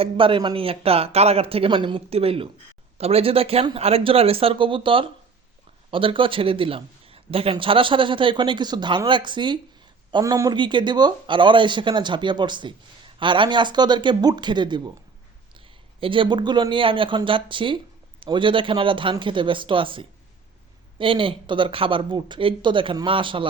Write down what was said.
একবারে মানে একটা কারাগার থেকে মানে মুক্তি পাইল। তারপরে এই যে দেখেন আরেক জোড়া রেসার কবুতর, ওদেরকেও ছেড়ে দিলাম। দেখেন ছাড়ার সাথে সাথে এখানে কিছু ধান রাখছি, অন্য মুরগিকে দিব, আর ওরা সেখানে ঝাঁপিয়ে পড়ছে। আর আমি আজকে ওদেরকে বুট খেতে দিব। এই যে বুটগুলো নিয়ে আমি এখন যাচ্ছি, ওই যে দেখেন ওরা ধান খেতে ব্যস্ত আছে। এই নে তোদের খাবার বুট। এই তো দেখেন মাশাআল্লাহ।